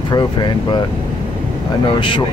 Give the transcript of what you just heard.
Propane, but I know